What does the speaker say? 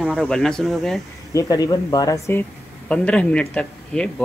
हमारा उबलना शुरू हो गया है। ये करीबन 12 से 15 मिनट तक ये।